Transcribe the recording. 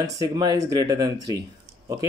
When sigma is greater than 3, okay.